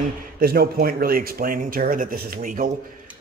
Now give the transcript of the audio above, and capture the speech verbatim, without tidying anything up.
There's no point really explaining to her that this is legal.